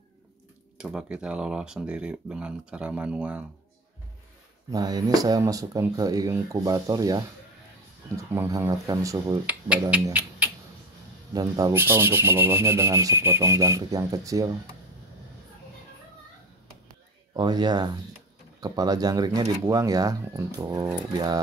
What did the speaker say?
Coba kita loloh sendiri dengan cara manual. Nah, ini saya masukkan ke inkubator ya, untuk menghangatkan suhu badannya. Dan tak lupa untuk melolohnya dengan sepotong jangkrik yang kecil. Oh ya, kepala jangkriknya dibuang ya, untuk biar